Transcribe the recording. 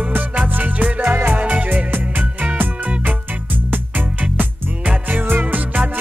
Roots, Natty dreader than dread. Natty roots, natty.